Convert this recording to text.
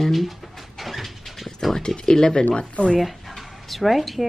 Where's the wattage? 11 watts. Oh yeah, it's right here.